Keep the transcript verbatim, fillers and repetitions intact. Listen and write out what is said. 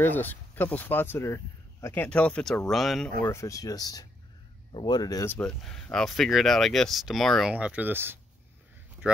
There is a couple spots that are, I can't tell if it's a run or if it's just, or what it is, but I'll figure it out, I guess, tomorrow after this.